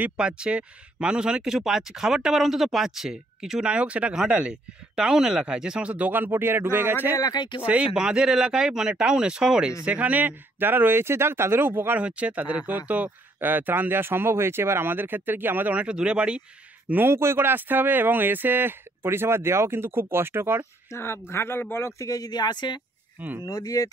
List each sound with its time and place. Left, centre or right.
0.2 s speech: right
3.6 s speech: right
7.6 s speech: right
9.8 s speech: right
12.0 s speech: right
15.7 s speech: right
16.9 s speech: right
20.9 s speech: left
23.1 s speech: right